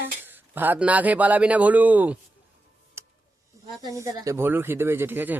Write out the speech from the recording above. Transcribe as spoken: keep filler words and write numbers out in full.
ভাত না খেয়ে পালাবি না ভোলু। ভাত আনি দাঁড়া। ভোলুর খিদে পেয়েছে, ঠিক আছে।